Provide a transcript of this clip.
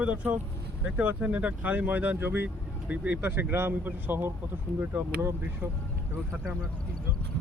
দর্শক দেখতে পাচ্ছেন এটা খালি ময়দান জমি, এই পাশে গ্রাম, এই পাশে শহর, কত সুন্দর একটা মনোরম দৃশ্য। এবং সাথে আমরা তিনজন।